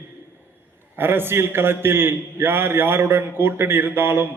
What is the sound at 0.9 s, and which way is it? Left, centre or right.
A man's voice, right.